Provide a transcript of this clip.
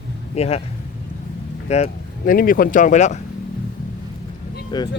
นี่ฮะ แต่ในนี้มีคนจองไปแล้ว เออ